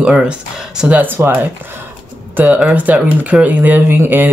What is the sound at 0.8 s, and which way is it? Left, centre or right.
Speech, centre.